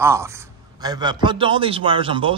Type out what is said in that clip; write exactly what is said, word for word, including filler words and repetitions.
Off. I've uh, plugged all these wires on both